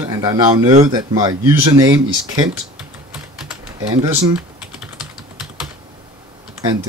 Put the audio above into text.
And I now know that my username is Kent Andersen and the